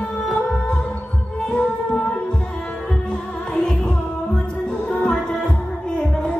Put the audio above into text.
แล้วจรจากไกล ไม่ขอฉันก็จะให้แม้